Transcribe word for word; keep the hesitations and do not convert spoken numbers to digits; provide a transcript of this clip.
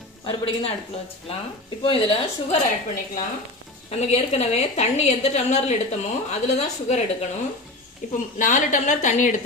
மறுபடியும் தான் அடுப்பில் வச்சுக்கலாம். இப்போ இதில் சுகர் ஆட் பண்ணிக்கலாம். நமக்கு ஏற்கனவே தண்ணி எந்த டம்ளரில் எடுத்தோமோ அதில் தான் சுகர் எடுக்கணும். இப்போ நாலு டம்ளர் தண்ணி எடுத்து.